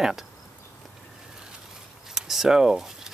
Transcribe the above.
So